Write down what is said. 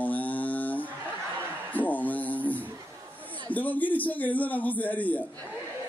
Man. Come on, man. Ndababwira icyongereza navuze hariya.